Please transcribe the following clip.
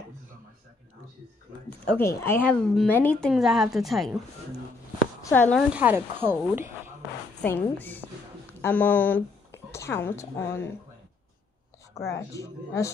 Okay, I have many things I have to tell you. So I learned how to code things. I'm on account on Scratch.